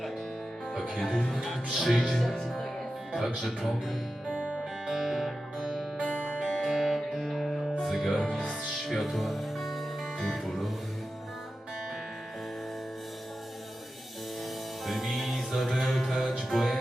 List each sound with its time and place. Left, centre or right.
0.9 s speech: centre
4.4 s music: right
4.9 s music: centre
6.1 s music: right
6.6 s music: centre
14.8 s music: centre